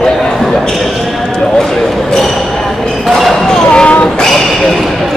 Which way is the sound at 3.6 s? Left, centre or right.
Left.